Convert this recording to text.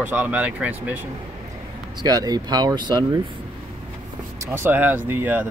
Automatic transmission. It's got a power sunroof. Also has the